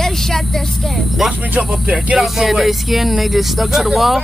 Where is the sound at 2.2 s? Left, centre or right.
Centre.